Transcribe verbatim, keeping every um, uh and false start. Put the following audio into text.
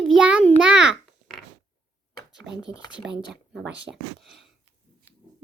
Wiana! Niech ci będzie, niech ci będzie. No właśnie.